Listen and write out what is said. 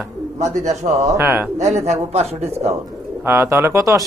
মাদিটা সহ, তাহলে থাকবো 500 ডিসকাউন্ট। তাহলে কত আসে?